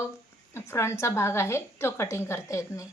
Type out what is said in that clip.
फ्रंटचा भाग आहे तो कटिंग करता येत नाही.